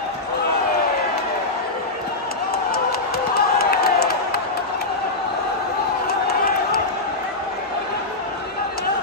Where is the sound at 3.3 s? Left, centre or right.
Left.